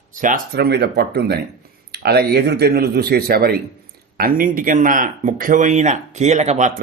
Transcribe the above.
శాస్త్రం మీద పట్టుందని. అలాగే ఎదురు తెన్నులు చూసే శబరి, అన్నింటికన్నా ముఖ్యమైన కీలక పాత్ర.